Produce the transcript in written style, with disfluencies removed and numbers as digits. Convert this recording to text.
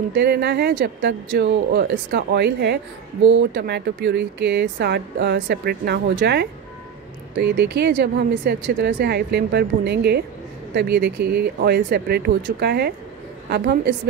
भूनते रहना है जब तक जो इसका ऑयल है वो टमाटो प्यूरी के साथ सेपरेट ना हो जाए। तो ये देखिए, जब हम इसे अच्छी तरह से हाई फ्लेम पर भूनेंगे तब ये देखिए ये ऑयल सेपरेट हो चुका है। अब हम इसमें